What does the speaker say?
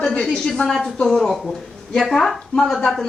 2012 року, яка мала дати.